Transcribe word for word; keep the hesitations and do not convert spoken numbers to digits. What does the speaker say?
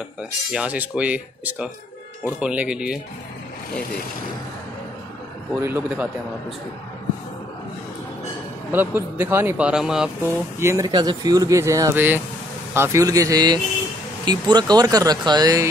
रखा है। यहाँ से इसको ये इसका हुड खोलने के लिए, ये देखिए पूरी लुक दिखाते हैं हम आपको इसकी। मतलब कुछ दिखा नहीं पा रहा मैं आपको। ये मेरे ख्याल से फ्यूल गेज है यहाँ पे, हाँ फ्यूल गेज है ये, कि पूरा कवर कर रखा है।